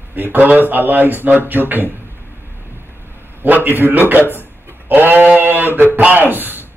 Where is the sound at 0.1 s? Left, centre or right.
Right.